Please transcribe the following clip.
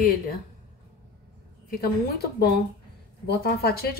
Fica muito bom. Bota uma fatia de